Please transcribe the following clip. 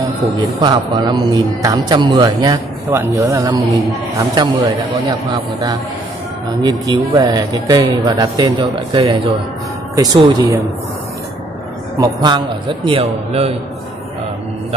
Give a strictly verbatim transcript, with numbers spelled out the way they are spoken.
Phổ biến khoa học vào năm một nghìn tám trăm mười nhá. Các bạn nhớ là năm một nghìn tám trăm mười đã có nhà khoa học người ta uh, nghiên cứu về cái cây và đặt tên cho loại cây này rồi. Cây sui thì mọc hoang ở rất nhiều nơi. Ở